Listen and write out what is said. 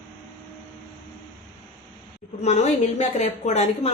ఇప్పుడు మనం ఈ మిల్ మేకర్ వేపుకోవడానికి మనం